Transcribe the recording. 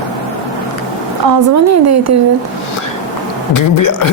Ağzıma niye değdirdin? Bir.